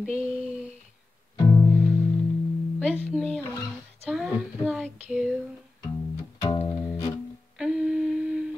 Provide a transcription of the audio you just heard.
Be with me all the time like you.